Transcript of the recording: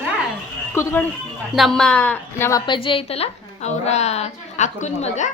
ಕೂತ್ಕೊಳ್ಳಿ. ನಮ್ಮ ಅಪ್ಪಾಜಿ ಐತಲ್ಲ, ಅವರ ಅಕ್ಕನ ಮಗ.